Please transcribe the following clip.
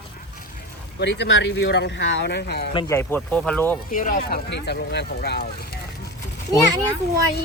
วันนี้จะมารีวิวรองเท้านะคะ มันใหญ่ปวดโพพะโล ที่เราสั่งผลิตจากโรงงานของเรา เนี่ยอันนี้สวย